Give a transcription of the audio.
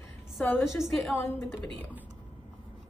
So let's just get on with the video.